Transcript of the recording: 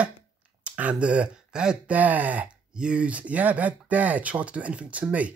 And they dare try to do anything to me.